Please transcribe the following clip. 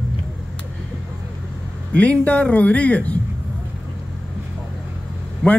Linda Rodríguez. Bueno.